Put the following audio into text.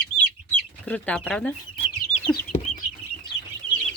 Крута, правда?